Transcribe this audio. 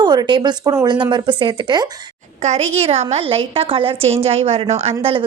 ஒரு table spoon உளுந்தம்பருப்பு சேர்த்துட்டு கருகிராமல் லைட்டாக கலர் சேஞ்ச் ஆகி வரணும். அந்த அளவுக்கு.